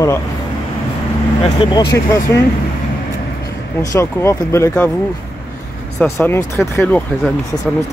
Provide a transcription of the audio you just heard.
Voilà. Restez branchés de toute façon. On se tient au courant, faites bel à vous. Ça s'annonce très très lourd, les amis. Ça s'annonce.